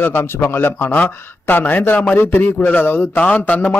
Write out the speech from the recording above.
காமிச்சுப்பாங்கல்ல. ஆனா தான் நயன்தாரா மாதிரியே தெரியக்கூடாது, அதாவது தான் தன்னை